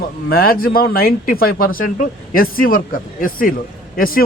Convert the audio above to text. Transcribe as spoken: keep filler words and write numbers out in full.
Maximum ninety five percent S C worker, ఎస్సీలు, SC.